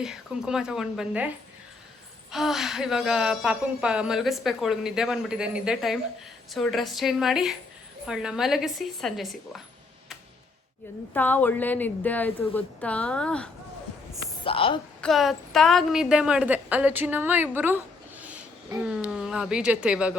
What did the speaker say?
ಕುಂಕುಮ ತೊಗೊಂಡು ಬಂದೆ. ಇವಾಗ ಪಾಪಂಗೆ ಮಲಗಿಸ್ಬೇಕು, ಅವಳಿಗೆ ನಿದ್ದೆ ಬಂದ್ಬಿಟ್ಟಿದೆ, ನಿದ್ದೆ time. So dress change ಮಾಡಿ ಅವಳನ್ನ ಮಲಗಿಸಿ ಸಂಜೆ ಸಿಗುವ. ಎಂಥ ಒಳ್ಳೆ ನಿದ್ದೆ ಆಯಿತು ಗೊತ್ತಾ? ಸಖತ್ತಾಗಿ ನಿದ್ದೆ ಮಾಡಿದೆ ಅಲ್ಲ ಚಿನ್ನಮ್ಮ ಇಬ್ಬರು. ಅಭಿ ಜೊತೆ ಇವಾಗ.